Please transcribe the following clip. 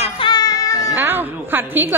อ้าวผัดพริก